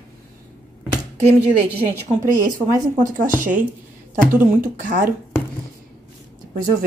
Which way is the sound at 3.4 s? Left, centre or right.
Right.